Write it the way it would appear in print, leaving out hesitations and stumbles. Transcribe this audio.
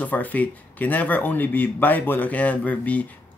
Of our faith can never only be Bible or can never be